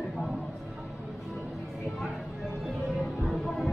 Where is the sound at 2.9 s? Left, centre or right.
Centre.